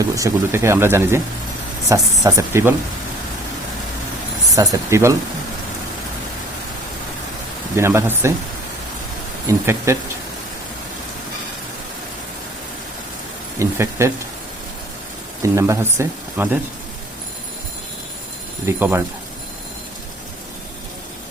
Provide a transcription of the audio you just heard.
সেগুলো থেকে আমরা জানি যে সাসেপ্টিবল, 2 নাম্বার হচ্ছে ইনফেক্টেড, 3 নাম্বার হচ্ছে আমাদের রিকভার্ড।